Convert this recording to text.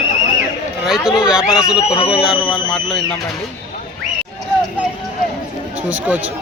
రైతులు, వ్యాపారస్తులు, కొనుగోలుదారులు వాళ్ళ మాటలు విందాం రండి. చూసుకోవచ్చు.